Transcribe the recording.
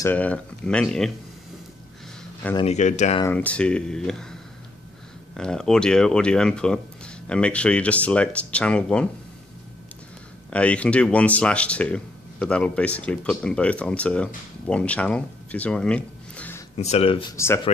To menu, and then you go down to audio input, and make sure you just select channel 1. You can do 1/2, but that'll basically put them both onto one channel, if you see what I mean, instead of separating.